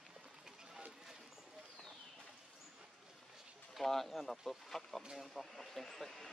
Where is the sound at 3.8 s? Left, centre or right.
Centre.